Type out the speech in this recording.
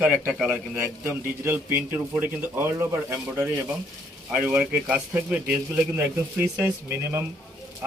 একটা কালার কিন্তু একদম ডিজিটাল প্রিন্টের উপরে কিন্তু all over embroidery এবং আরি ওয়ার্কের কাজ থাকবে। ড্রেসগুলো কিন্তু একদম free size, minimum.